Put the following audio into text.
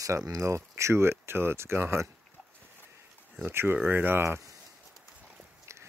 Something, they'll chew it till it's gone. They'll chew it right off.